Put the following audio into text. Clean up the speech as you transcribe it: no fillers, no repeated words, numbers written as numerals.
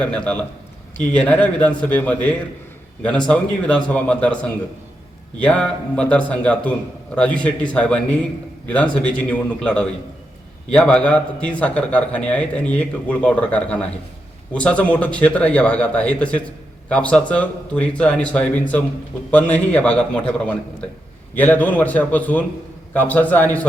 करण्यात आला की येणाऱ्या विधानसभेमध्ये घनसावंगी विधानसभा मतदारसंघ या मतदारसंघातून राजू शेट्टी साहेबांनी विधानसभेची निवडणूक लढावी. या भागात 3 साखर कारखाने आहेत आणि एक गुळ पावडर कारखाना आहे. ऊसाचं मोठं क्षेत्र या भागात आहे. तसेच कापसाचं, तुरीचं आणि सोयाबीनचं उत्पन्नही या भागात मोठ्या प्रमाणात होत आहे. गेल्या 2 वर्षापासून कापसाचं आणि